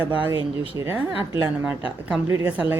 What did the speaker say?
బాగా ఏం చూసిరా అట్లా అనమాట. కంప్లీట్గా చల్లగా.